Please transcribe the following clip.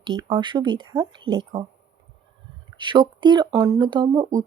অসুবিধা লেখো। শক্তির অন্যতম।